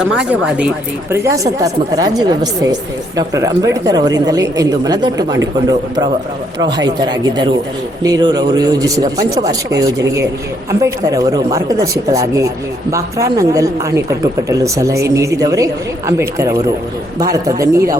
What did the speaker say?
ಸಮಾಜವಾದಿ ಪ್ರಜಾಸತ್ತಾತ್ಮಕ ರಾಜ್ಯ ವ್ಯವಸ್ಥೆ ಡಾಕ್ಟರ್ ಅಂಬೇಡ್ಕರ್ ಅವರಿಂದಲೇ ಎಂದು ಮನದಟ್ಟು ಮಾಡಿಕೊಂಡು ಪ್ರಭಾವಿತರಾಗಿದ್ದರು. ನೆಹರೂರವರು ಯೋಜಿಸಿದ ಪಂಚವಾರ್ಷಿಕ ಯೋಜನೆಗೆ ಅಂಬೇಡ್ಕರ್ ಅವರು ಮಾರ್ಗದರ್ಶಿಗಳಾಗಿ ಬಾಕ್ರಾನಂಗಲ್ ಅಣೆಕಟ್ಟು ಕಟ್ಟಲು ಸಲಹೆ ನೀಡಿದವರೇ ಅಂಬೇಡ್ಕರ್ ಅವರು. ಭಾರತದ ನೀರಾವರಿ.